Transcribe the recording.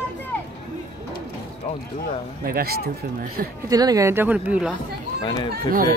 Don't do that, man. Like, that's stupid, man. တနဂဲတခုပူလာ။